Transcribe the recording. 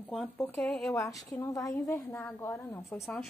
Enquanto, porque eu acho que não vai invernar agora, não. Foi só uma